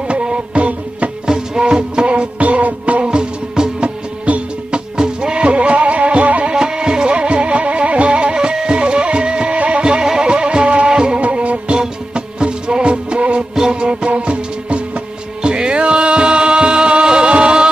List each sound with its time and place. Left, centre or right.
0.1 s music: right
1.2 s music: right
2.0 s music: right
3.1 s music: right
3.8 s music: right
6.4 s music: right
10.9 s music: right
11.1 s music: right
11.5 s music: right